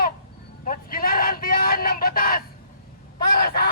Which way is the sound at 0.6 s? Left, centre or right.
Left.